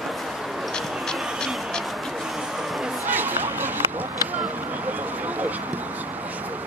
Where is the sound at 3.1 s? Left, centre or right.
Right.